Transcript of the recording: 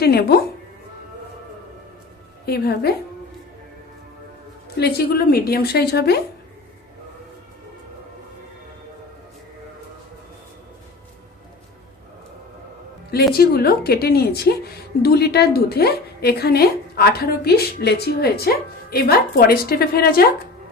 নেব এইভাবে। লেচিগুলো মিডিয়াম সাইজ হবে। লেচিগুলো কেটে নিয়েছি। 2 লিটার দুধে এখানে 18 পিস লেচি হয়েছে। এবার পরের স্টেপে ফেরা যাক।